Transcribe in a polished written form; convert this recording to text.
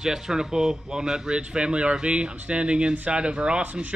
Jess Turnipole, Walnut Ridge Family RV. I'm standing inside of our awesome